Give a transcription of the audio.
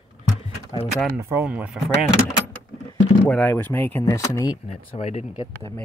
I was on the phone with a friend when I was making this and eating it, so I didn't get to